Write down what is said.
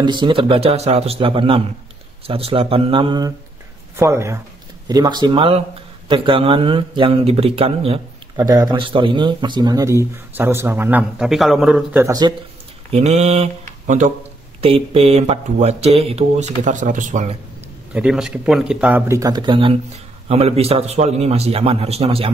Di sini terbaca 186 volt ya. Jadi maksimal tegangan yang diberikan ya pada transistor ini maksimalnya di 186. Tapi kalau menurut datasheet ini untuk TIP42C itu sekitar 100 volt ya. Jadi meskipun kita berikan tegangan melebihi 100 volt ini masih aman, harusnya masih aman.